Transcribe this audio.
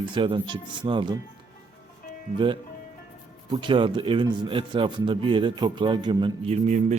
Bilgisayardan çıktısını alın ve bu kağıdı evinizin etrafında bir yere toprağa gömün. 20-25